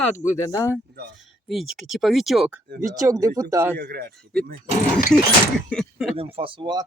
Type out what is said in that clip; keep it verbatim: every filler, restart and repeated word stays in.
Буде, да? Да. Вітька, типа Вітьок. Вітьок депутат. Сіє гречку. Ми будемо фасувати.